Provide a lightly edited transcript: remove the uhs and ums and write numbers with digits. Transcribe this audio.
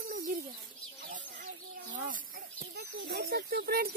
गिर गया। देख सकते हो फ्रेंड्स।